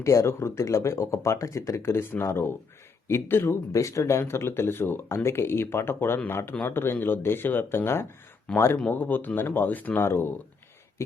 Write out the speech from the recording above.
ఎన్టీఆర్, హృతిక్లపై ఒక పాట చిత్రీకరిస్తున్నారు. ఇద్దరు బెస్ట్ డాన్సర్లు తెలుసు. అందుకే ఈ పాట కూడా నాటు నాటు రేంజ్లో దేశవ్యాప్తంగా మారి మోగబోతుందని భావిస్తున్నారు.